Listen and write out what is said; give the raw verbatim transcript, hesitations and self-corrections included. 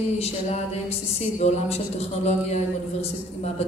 היא שאלה די בסיסית בעולם של טכנולוגיה עם אוניברסיטה.